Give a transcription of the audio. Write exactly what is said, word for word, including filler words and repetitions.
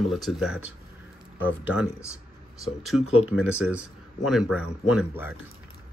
Similar to that of Donnie's. So two Cloaked Menaces, one in brown, one in black.